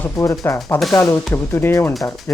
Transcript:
మోసపూరిత పథకాలు చెబుతూనే ఉంటారు.